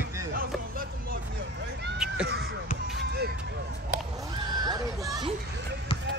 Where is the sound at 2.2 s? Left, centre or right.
Right.